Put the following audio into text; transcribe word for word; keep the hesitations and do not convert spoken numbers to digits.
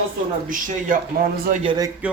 Sonra bir şey yapmanıza gerek yok.